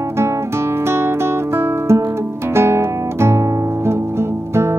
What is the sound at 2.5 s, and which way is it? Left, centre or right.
Guitar, right.